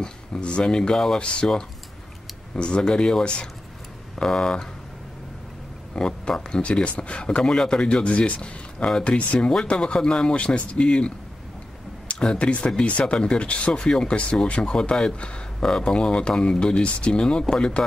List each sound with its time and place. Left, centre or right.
0.0 s speech: left
0.9 s speech: centre
1.2 s speech: left
2.5 s speech: left
5.9 s speech: centre
10.3 s speech: left
12.2 s speech: left
14.8 s speech: centre